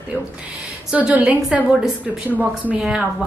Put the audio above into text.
हो। सो जो लिंक्स है वो डिस्क्रिप्शन बॉक्स में है, आप।